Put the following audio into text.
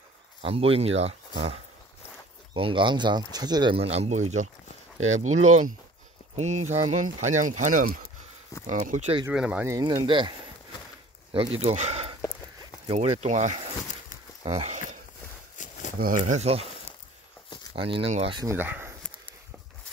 안 보입니다. 뭔가 항상 찾으려면 안 보이죠. 예, 물론 홍삼은 반양 반음 골짜기 주변에 많이 있는데 여기도 오랫동안 해서 많이 있는 것 같습니다.